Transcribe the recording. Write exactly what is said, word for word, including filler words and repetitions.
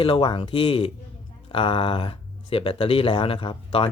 ระหว่างที่ เสียบแบตเตอรี่แล้วนะครับตอน